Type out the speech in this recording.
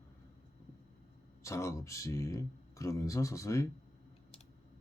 자각 없이. 그러면서 서서히.